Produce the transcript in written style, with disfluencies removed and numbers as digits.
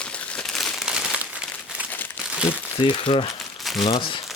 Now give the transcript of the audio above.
Тут цифра у нас.